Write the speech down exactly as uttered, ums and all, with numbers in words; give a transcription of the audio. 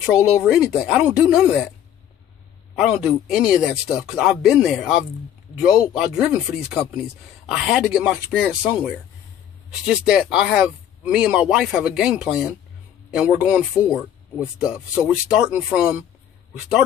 Control over anything. I don't do none of that. I don't do any of that stuff because I've been there. I've drove, I've driven for these companies. I had to get my experience somewhere. It's just that I have, me and my wife have a game plan, and we're going forward with stuff. So we're starting from, we started.